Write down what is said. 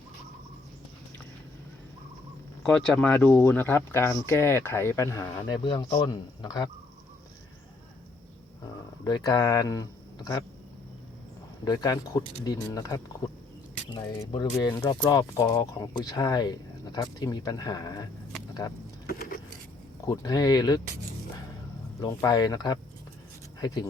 ก็จะมาดูนะครับการแก้ไขปัญหาในเบื้องต้นนะครับ โดยการนะครับ โดยการขุดดินนะครับขุด ในบริเวณรอบๆกอของกุ้ยช่ายนะครับที่มีปัญหานะครับ ขุดให้ลึก ลงไปนะครับ ให้ถึง